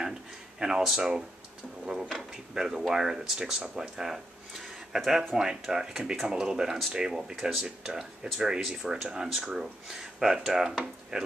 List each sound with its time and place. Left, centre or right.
0.6 s speech: centre